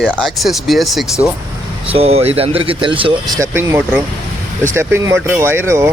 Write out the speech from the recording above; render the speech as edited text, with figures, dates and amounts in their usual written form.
Access BS6. So ఇది అందరికీ తెలుసు, stepping motor. Stepping motor wire.